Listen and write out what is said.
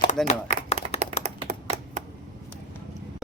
धन्यवाद.